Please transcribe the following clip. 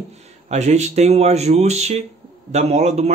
A gente tem o ajuste da mola do